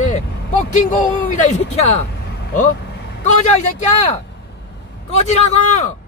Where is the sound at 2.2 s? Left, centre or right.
Left.